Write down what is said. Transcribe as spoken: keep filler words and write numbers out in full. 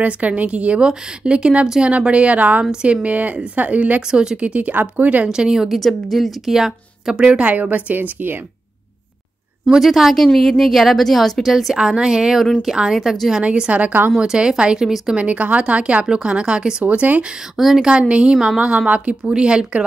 Press करने की ये वो। लेकिन अब जो है ना बड़े आराम से मैं रिलैक्स हो चुकी थी कि अब कोई टेंशन नहीं होगी। जब दिल किया कपड़े उठाए और बस चेंज किए। मुझे था कि नवीद ने ग्यारह बजे हॉस्पिटल से आना है और उनके आने तक जो है ना ये सारा काम हो जाए। फ़ाइक रमीज़ को मैंने कहा था कि आप लोग खाना खा के सो जाएं, उन्होंने कहा नहीं मामा हम आपकी पूरी हेल्प करवा।